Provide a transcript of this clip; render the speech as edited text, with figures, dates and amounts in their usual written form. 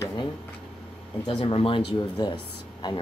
Beginning, it doesn't remind you of this.